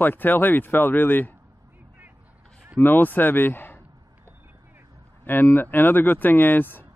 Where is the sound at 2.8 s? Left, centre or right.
Left.